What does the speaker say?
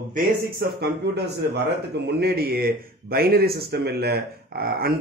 Basics of computers வரதுக்கு முன்னாடியே binary system இல்லை.